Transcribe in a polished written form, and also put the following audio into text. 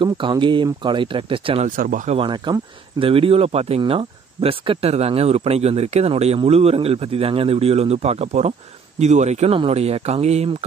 காங்கேயம் காலை tractors channel சார்பாக வணக்கம். இந்த வீடியோவில் பார்த்தீங்கன்னா பிரஷ் கட்டர் தாங்க விற்பனைக்கு வந்திருக்கு. இதனுடைய முழு விவரங்கள் பற்றி தாங்க இந்த வீடியோவில் வந்து பார்க்க போகிறோம். இது வரைக்கும் நம்மளுடைய காங்கேயம்